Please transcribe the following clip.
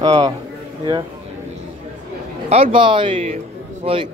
Oh, yeah. I'd buy, like,